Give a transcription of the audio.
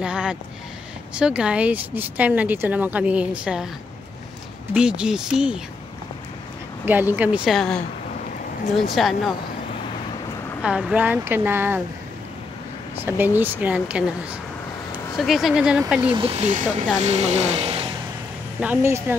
Lahat. So guys, this time nandito naman kami ngayon sa BGC. Galing kami sa doon sa Grand Canal. Sa Venice Grand Canal. So guys, ang ganda ng palibot dito. Ang daming mga na-amaze lang.